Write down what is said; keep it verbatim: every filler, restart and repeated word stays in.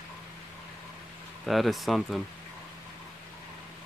That is something.